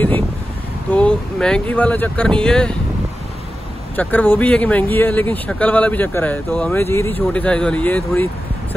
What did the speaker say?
थी। तो महंगी वाला चक्कर नहीं है, चक्कर वो भी है कि महंगी है, लेकिन शक्ल वाला भी चक्कर है। तो हमें चाहिए थी छोटे साइज़ वाली, ये थोड़ी।